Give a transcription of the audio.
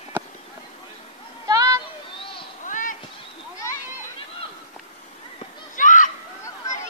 Tom.